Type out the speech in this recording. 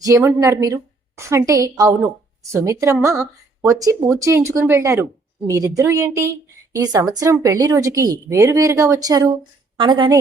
ఏమంటున్నారు మీరు? అంటే అవును, సుమిత్రమ్మ వచ్చి పూజ చేయించుకుని వెళ్లారు. మీరిద్దరూ ఏంటి ఈ సంవత్సరం పెళ్లి రోజుకి వేరువేరుగా వచ్చారు అనగానే.